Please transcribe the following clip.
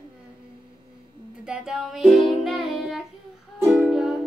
But that don't mean that I can hold your.